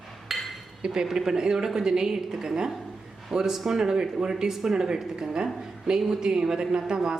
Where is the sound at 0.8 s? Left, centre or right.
Centre.